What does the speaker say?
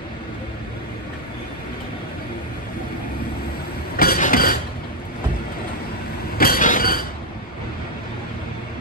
(no speech)